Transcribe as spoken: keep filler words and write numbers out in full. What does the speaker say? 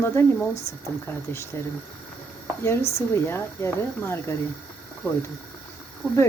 Da limon sıktım kardeşlerim. Yarı sıvı yağ, yarı margarin koydum. Bu böyle.